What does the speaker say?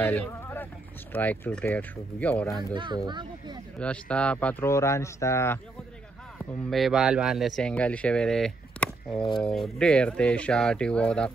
Strike rotate شو، یو رن شو. شته په 3 رن شته. لومړی بال باندې single شوی دی او ډېر تیز shot و. د.